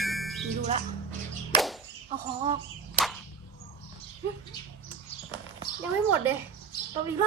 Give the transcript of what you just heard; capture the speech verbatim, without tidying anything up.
ไม่รู้ละ เอาของออก หึ ยังไม่หมดเลยตบอีกรอบ.